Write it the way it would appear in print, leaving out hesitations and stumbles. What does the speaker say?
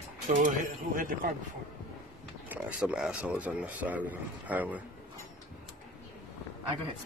So who hit the car before? Some assholes on the side of the highway. I go ahead.